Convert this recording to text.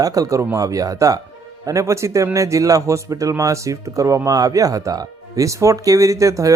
દાખલ કરવામાં આવ્યા હતા અને પછી તેમને જિલ્લા હોસ્પિટલમાં શિફ્ટ કરવામાં આવ્યા હતા. વિસ્ફોટ કેવી રીતે થયો?